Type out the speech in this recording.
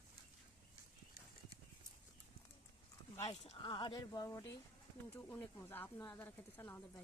ভাই, আমাদের বরবটি কিন্তু অনেক মজা। আপনারা যারা খেতে চান আমাদের।